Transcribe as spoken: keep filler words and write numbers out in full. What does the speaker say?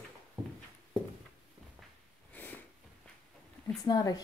It's not a